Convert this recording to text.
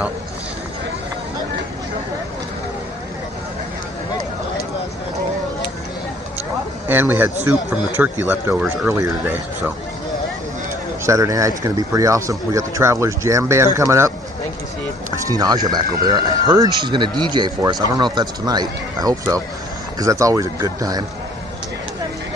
And we had soup from the turkey leftovers earlier today, so Saturday night's going to be pretty awesome. We got the Travelers Jam Band coming up. Thank you, Steve. I've seen Aja back over there. I heard she's going to DJ for us. I don't know if that's tonight. I hope so, because that's always a good time.